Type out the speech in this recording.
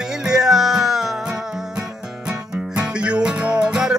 Familia y un hogar.